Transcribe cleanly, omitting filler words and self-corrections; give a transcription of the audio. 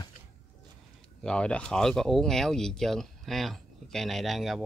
Rồi đó, khỏi có uốn éo gì trơn, thấy không? Cây này đang ra.